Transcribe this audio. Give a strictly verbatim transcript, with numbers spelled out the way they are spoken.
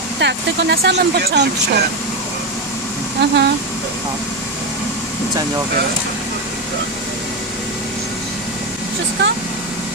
Tak, tylko na samym początku. Aha. 好，这样就 OK 了。 Wszystko?